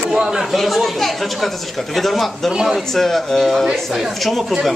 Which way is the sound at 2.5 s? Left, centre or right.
Centre.